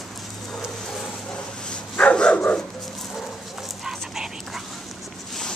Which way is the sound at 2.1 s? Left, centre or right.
Centre.